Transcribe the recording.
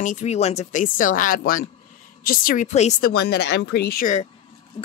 23 ones if they still had one, just to replace the one that I'm pretty sure.